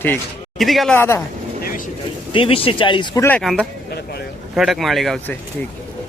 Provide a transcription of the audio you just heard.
ठीक. किती गेला दादा? 2340. कुठला आहे कांदा? खडक माळेगावचे. ठीक.